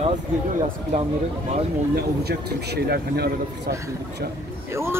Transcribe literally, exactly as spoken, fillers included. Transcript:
Yaz geliyor, yaz planları var mı? Ne olacaktır bir şeyler hani arada fırsat buldukça? E, olur.